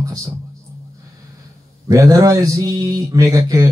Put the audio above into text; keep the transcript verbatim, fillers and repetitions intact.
قسم. بیادرای ازی می‌گه که.